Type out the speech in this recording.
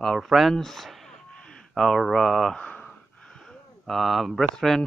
Our friends, our brethren.